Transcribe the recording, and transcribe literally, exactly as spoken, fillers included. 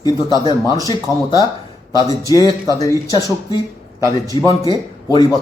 কিন্তু তাদের মানসিক ক্ষমতা, তাদের জেদ, তাদের ইচ্ছা শক্তি তাদের জীবনকে পরিবর্তন।